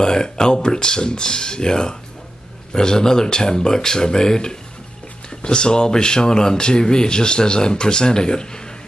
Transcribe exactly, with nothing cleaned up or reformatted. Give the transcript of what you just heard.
By Albertsons, yeah. There's another ten bucks I made. This will all be shown on T V just as I'm presenting it.